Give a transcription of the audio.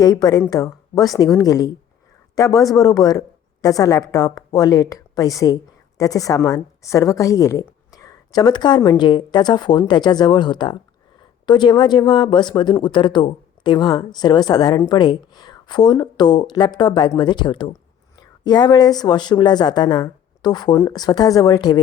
येईपर्यंत बस निघून गेली. त्या बसबरोबर त्याचा लॅपटॉप, वॉलेट, पैसे, त्याचे सामान सर्व काही गेले. चमत्कार म्हणजे त्याचा फोन त्याच्याजवळ होता. तो जेव्हा जेव्हा बसमधून उतरतो तेव्हा सर्वसाधारणपणे फोन तो लॅपटॉप बॅगमध्ये ठेवतो. यावेळेस वॉशरूमला जाताना तो फोन स्वतःजवळ ठेवेल.